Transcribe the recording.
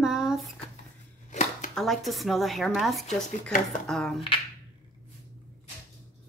Mask. I like to smell the hair mask just because.